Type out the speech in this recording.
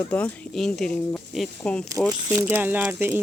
Da indirim var. Evet, konfor süngerlerde.